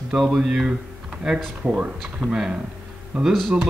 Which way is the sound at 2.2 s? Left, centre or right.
Centre.